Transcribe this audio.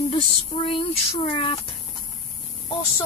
The Springtrap. Also.